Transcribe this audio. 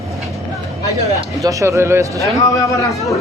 Jessore railway station.